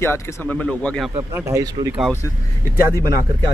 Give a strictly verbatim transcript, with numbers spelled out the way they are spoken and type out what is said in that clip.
आज के समय में लोग यहाँ पे अपना ढाई स्टोरी का हाउसेस इत्यादि बना करके।